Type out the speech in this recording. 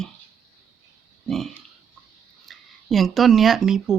นี่ อย่างต้นเนี้ยมีภู